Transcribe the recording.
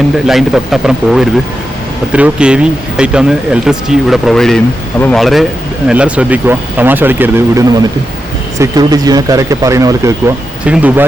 ലൈനിന്റെ തൊട്ടപ്പുറം പോകരുത്. എത്രയോ KV ആയിട്ടാണ് ഇലക്ട്രിസിറ്റി ഇവിടെ പ്രൊവൈഡ് ചെയ്യുന്നത്. അപ്പം വളരെ എല്ലാവരും ശ്രദ്ധിക്കുക, തമാശ കളിക്കരുത്. ഇവിടെ നിന്ന് വന്നിട്ട് സെക്യൂരിറ്റി ജീവനക്കാരൊക്കെ പറയുന്ന പോലെ കേൾക്കുക. ശരിക്കും ദുബായ്.